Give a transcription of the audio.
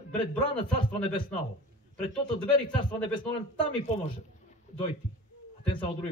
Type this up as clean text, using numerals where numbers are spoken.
Пред браны Царства Небесного. Пред тоты двері Царства Небесного, лем там ми поможе дойти. А тен са го другый